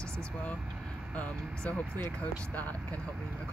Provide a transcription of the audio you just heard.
As well. So hopefully a coach that can help me.